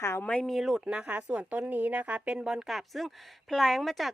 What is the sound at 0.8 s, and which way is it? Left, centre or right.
A woman's voice, centre.